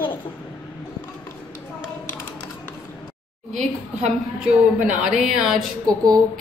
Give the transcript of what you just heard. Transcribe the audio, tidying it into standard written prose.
ये हम जो बना रहे हैं आज कोको।